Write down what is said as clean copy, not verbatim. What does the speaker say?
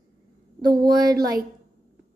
The wood like